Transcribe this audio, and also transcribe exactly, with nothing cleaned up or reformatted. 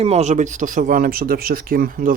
I może być stosowany przede wszystkim do